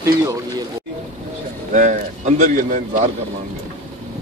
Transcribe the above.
بھی ہو گئی ہے۔ تے اندر ہی اندر انتظار کرنا۔